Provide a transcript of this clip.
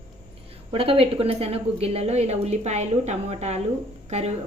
ఉడకబెట్టుకున్న శనగ గుగ్గిళ్ళలో ఇలా ఉల్లిపాయలు, టమోటాలు,